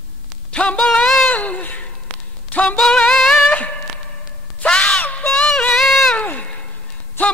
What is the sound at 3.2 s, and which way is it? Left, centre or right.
Music, centre.